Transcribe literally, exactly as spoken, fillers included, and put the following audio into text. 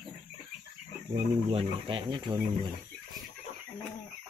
Dua mingguan, kayaknya dua mingguan.